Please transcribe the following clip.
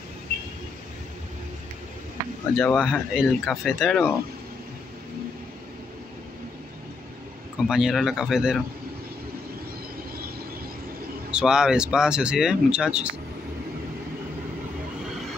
Allá baja el cafetero. Compañero del cafetero. Suave, espacio, ¿sí ven, muchachos?